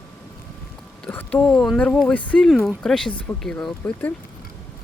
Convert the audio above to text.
Хто нервовий сильно, краще заспокійливо пити.